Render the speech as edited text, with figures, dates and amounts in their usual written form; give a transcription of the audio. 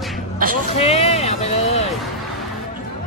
โอเคเอาไปเลย